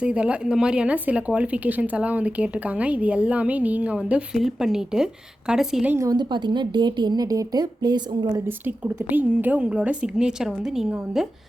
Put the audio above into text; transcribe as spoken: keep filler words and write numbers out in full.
இதெல்லாம் இந்த மாதிரியான சில குவாலிஃபிகேஷன்ஸ் எல்லாம் வந்து கேட்டிருக்காங்க. இது எல்லாமே நீங்கள் வந்து ஃபில் பண்ணிவிட்டு கடைசியில் இங்கே வந்து பார்த்தீங்கன்னா டேட், என்ன டேட்டு, ப்ளேஸ், உங்களோட டிஸ்ட்ரிக் கொடுத்துட்டு இங்கே உங்களோட சிக்னேச்சரை வந்து நீங்கள் வந்து.